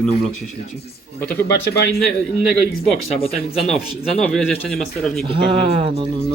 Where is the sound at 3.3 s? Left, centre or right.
Centre.